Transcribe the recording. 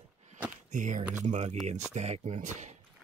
The air is muggy and stagnant.